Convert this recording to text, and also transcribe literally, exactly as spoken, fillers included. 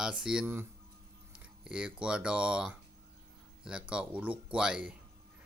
ราซิล เอกวาดอร์ แล้วก็อุรุกวัย